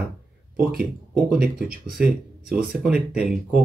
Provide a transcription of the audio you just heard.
Por quê? Com o conector tipo C, se você conectar ele em